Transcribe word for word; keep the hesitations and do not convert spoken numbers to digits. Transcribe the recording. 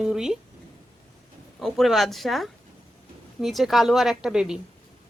ময়ূরী, ওপরে বাদশা, নিচে কালো আর একটা বেবি।